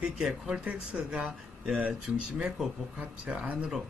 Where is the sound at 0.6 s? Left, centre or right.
Right.